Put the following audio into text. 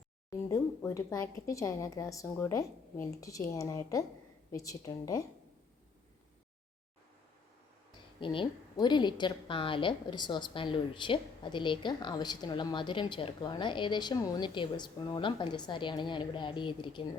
വീണ്ടും ഒരു packet China ഗ്രാസും കൂടെ മെൽറ്റ് ചെയ്യാനായിട്ട് വെച്ചിട്ടുണ്ട്. ഇനിയും 1 ലിറ്റർ പാല് ഒരു സോസ് പാനിൽ ഒഴിച്ച് അതിലേക്ക് ആവശ്യത്തിനുള്ള മധുരം ചേർക്കുവാണ്. ഏകദേശം 3 ടേബിൾ സ്പൂണോളം പഞ്ചസാരയാണ് ഞാനിവിടെ ആഡ് ചെയ്തിരിക്കുന്നത്.